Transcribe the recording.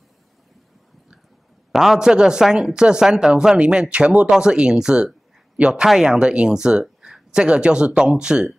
然后这三等份里面全部都是影子，有太阳的影子，这个就是冬至。